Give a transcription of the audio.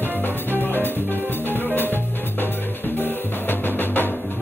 (no speech)